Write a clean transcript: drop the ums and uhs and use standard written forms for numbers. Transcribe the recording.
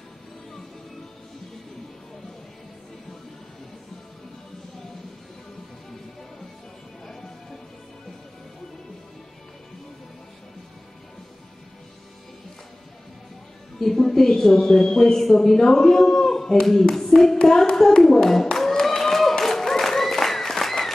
Il punteggio per questo binomio è di 72.